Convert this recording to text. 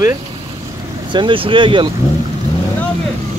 Sen de şuraya gel. Abi.